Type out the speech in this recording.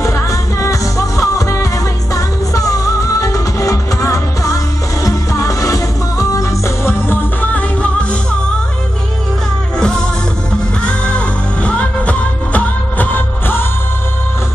ราหน้าว่าพ่อแม่ไม่สั่งสอน กราบพระน้ำตาเปียกหมอนสวดมนต์ไหว้วอนขอให้มีแรงทนอ้าวทนทนทนทนทน